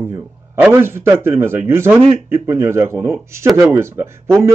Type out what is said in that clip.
한 번씩 부탁드리면서 유선이 이쁜 여자 코너 시작해보겠습니다. 본명.